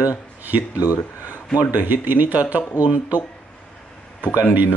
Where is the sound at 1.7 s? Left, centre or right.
Right.